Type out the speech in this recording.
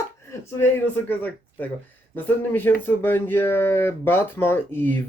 W sumie Inosuke tak tego. W następnym miesiącu będzie Batman i